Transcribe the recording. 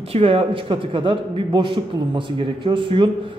2 veya 3 katı kadar bir boşluk bulunması gerekiyor. Suyun